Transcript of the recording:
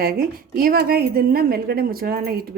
ಹಾಗಾಗಿ ಇವಾಗ ಇದನ್ನು ಮೇಲ್ಗಡೆ ಮುಚ್ಚಳನ ಇಟ್ಬಿಟ್ಟು.